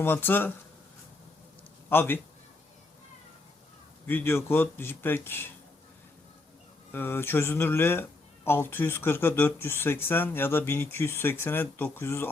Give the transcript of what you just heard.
Formatı AVI. Video kod JPEG, çözünürlüğü 640'a 480 ya da 1280'e 900.